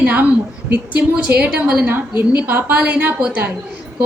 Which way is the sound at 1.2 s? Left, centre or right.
Centre.